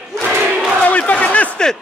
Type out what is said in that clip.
Oh, we fucking missed it!